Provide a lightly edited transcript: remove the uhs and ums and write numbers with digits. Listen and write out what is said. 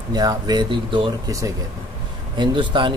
या वैदिक दौर किसे कहते हैं। हिंदुस्तान।